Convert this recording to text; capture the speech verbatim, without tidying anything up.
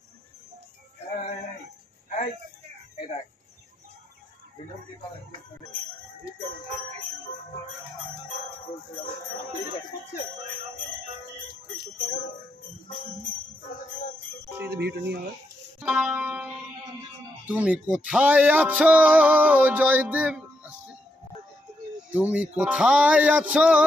তুমি কোথায় আছো জয়দেব, তুমি কোথায় আছো?